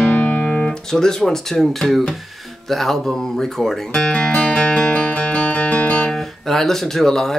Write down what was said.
So this one's tuned to the album recording. And I listened to a live